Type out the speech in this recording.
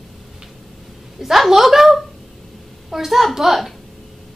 Is that logo? Or is that bug?